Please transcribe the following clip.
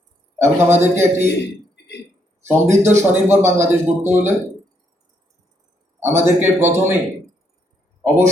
এবং আমাদেরকে একটি সমৃদ্ধ স্বনির্ভর বাংলাদেশ গড়তে হলে আমাদেরকে প্রথমে অবশ্যই।